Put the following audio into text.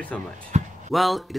So much? Well, it